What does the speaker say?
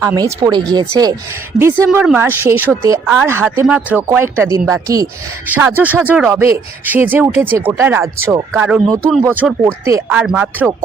আমেজ পড়ে গিয়েছে। ডিসেম্বর মাস শেষ হতে আর হাতে মাত্র কয়েকটা দিন বাকি। সাজো সাজো রবে সেজে উঠেছে গোটা রাজ্য, কারণ নতুন বছর পড়তে আর মাত্র।